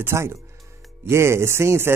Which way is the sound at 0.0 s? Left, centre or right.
Right.